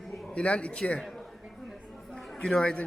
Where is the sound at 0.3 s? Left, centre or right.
Centre.